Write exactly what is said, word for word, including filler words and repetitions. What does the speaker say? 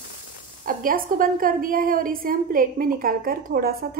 अब गैस को बंद कर दिया है और इसे हम प्लेट में निकालकर थोड़ा सा।